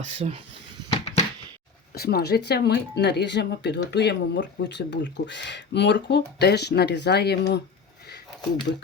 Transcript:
Смажиться, ми наріжемо, підготуємо моркву і цибульку. Моркву теж нарізаємо кубик.